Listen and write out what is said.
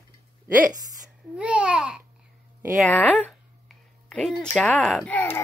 This. Yeah? Good job.